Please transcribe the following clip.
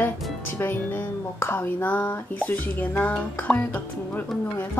집에 있는 뭐 가위나 이쑤시개나 칼 같은 걸 응용해서.